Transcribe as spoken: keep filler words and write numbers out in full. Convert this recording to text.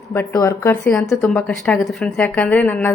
But ವರ್ಕರ್ಸಿಗಂತೂ ತುಂಬ ಕಷ್ಟ ಆಗುತ್ತೆ ಫ್ರೆಂಡ್ಸ್. ಯಾಕಂದರೆ ನನ್ನ.